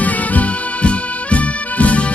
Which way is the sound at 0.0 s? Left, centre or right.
Left.